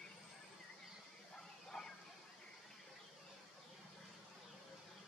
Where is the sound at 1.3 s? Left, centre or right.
Centre.